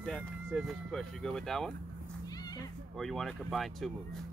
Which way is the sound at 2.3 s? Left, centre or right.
Centre.